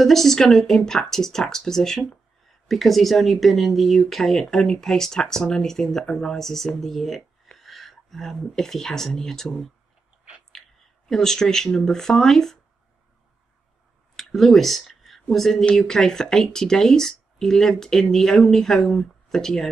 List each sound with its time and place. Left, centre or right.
0.0 s speech: centre
11.1 s speech: centre
14.1 s speech: centre